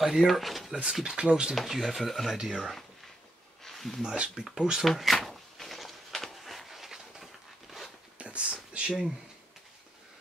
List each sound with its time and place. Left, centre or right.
0.0 s speech: centre
1.0 s speech: centre
1.5 s speech: centre
3.6 s a sound: centre
4.0 s speech: centre
4.8 s a sound: centre
8.2 s whispering: right
8.7 s speech: right